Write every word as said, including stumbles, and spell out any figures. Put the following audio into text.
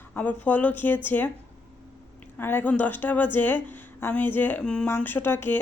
আবার ফলও খেয়েছে। আর এখন দশটা বাজে, আমি যে মাংসটাকে।